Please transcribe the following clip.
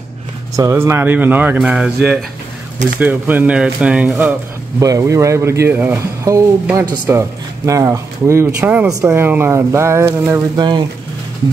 So it's not even organized yet. We still putting everything up, but we were able to get a whole bunch of stuff. Now, we were trying to stay on our diet and everything.